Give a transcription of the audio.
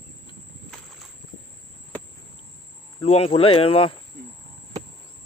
ลวงผุนเลยแม่นบ่